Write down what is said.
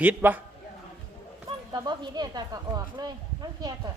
ผิดบ่ มันก็บ่ผิดเด้จ้ะก็ออกเลยมันแค่ก็